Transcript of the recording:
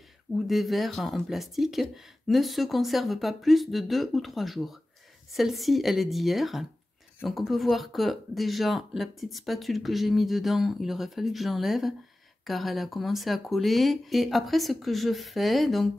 ou des verres en plastique ne se conservent pas plus de 2 ou 3 jours. Celle-ci, elle est d'hier. Donc on peut voir que déjà la petite spatule que j'ai mis dedans, il aurait fallu que je l'enlève car elle a commencé à coller. Et après ce que je fais, donc